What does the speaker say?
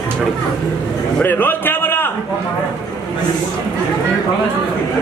Roll camera.